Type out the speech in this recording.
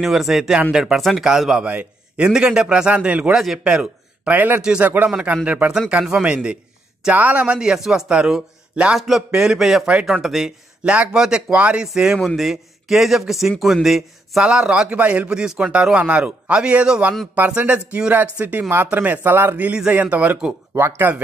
Universe అయితే 100% కాదు బాబాయ్. ఎందుకంటే ప్రశాంత్ నీల్ కూడా చెప్పారు, ట్రైలర్ చూసా కూడా మనకు 100% కన్ఫర్మ్ అయింది. చాలా మంది ఎస్ వస్తారు, లాస్ట్లో పేలిపోయే ఫైట్ ఉంటుంది, లేకపోతే క్వారీ సేమ్ ఉంది, కేజీఎఫ్కి సింక్ ఉంది, సలార్ Rocky bye help తీసుకుంటారు అన్నారు. అవి ఏదో 1% క్యూరియాసిటీ మాత్రమే సలార్ రిలీజ్ అయ్యేంత వరకు. ఒక్క.